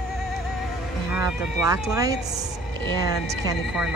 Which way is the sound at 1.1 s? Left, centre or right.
Centre.